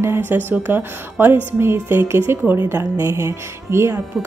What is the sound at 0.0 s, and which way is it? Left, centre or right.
A woman's voice, right.